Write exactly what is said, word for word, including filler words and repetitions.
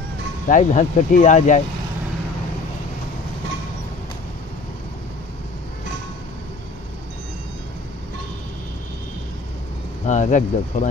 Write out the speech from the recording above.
शायद हंसपट्टी आ जाए। हाँ, रख दो थोड़ा।